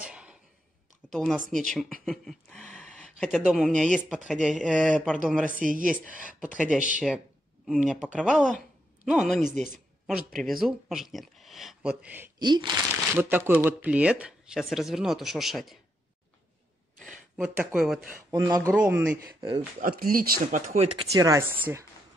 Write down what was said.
А то у нас нечем. Хотя дома у меня есть подходящее, пардон, в России есть подходящее у меня покрывало, но оно не здесь. Может, привезу, может, нет. Вот. И вот такой вот плед. Сейчас я разверну, а то шуршать. Вот такой вот. Он огромный, отлично подходит к террасе.